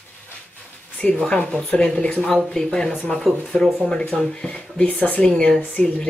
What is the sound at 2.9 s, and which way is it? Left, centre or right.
Speech, left.